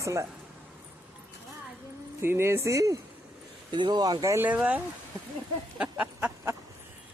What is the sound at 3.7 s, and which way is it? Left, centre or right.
Speech, right.